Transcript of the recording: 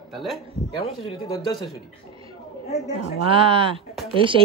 তাহলে কেমন শাশুড়ি তুই? দজ্জাল শাশুড়ি। বাবা, এই সেই।